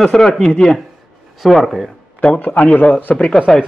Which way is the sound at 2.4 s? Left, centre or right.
Left.